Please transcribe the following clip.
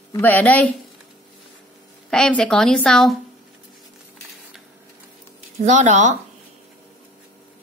Vậy ở đây các em sẽ có như sau. Do đó.